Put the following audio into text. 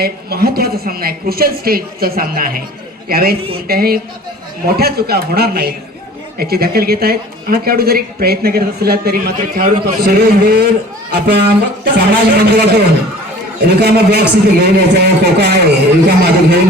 महत्वाचा सामना आहे, क्रुशल स्टेजचा सामना आहे. यावेळेस कोणत्याही मोठ्या चुका होणार नाहीत याची दखल घेत आहेत. हा खेळाडू जरी प्रयत्न करत असला तरी मात्र खेळाडूंपासून सुरेश भोईर, आपण समाज मंदिरातून रिकामा बॉक्स इथे घेऊन यायचा आहे. खोका आहे रिकामा, तो घेऊन.